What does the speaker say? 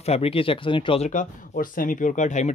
Fabric ये check कर सकते हैं ट्राउजर का और सेमी प्योर का 2.5 मीटर।